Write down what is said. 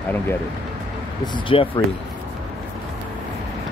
I don't get it. This is Jeffrey.